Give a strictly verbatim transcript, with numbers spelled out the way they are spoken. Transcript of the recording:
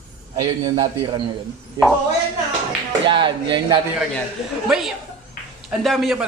Ayun yung natira ngayon. Yan. Yan, yan yung natira yan. May, ang dami niya pala.